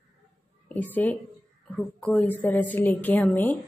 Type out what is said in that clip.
इसे हुक को इस तरह से लेके हमें।